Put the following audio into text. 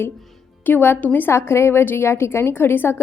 किंवा तुम्ही साखरेऐवजी या ठिकाणी खडीसाखर.